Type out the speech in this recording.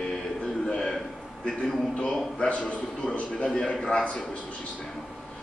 Del detenuto verso le strutture ospedaliere grazie a questo sistema.